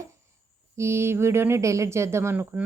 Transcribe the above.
ఈ వీడియోని డిలీట్ చేద్దాం అనుకున్నా.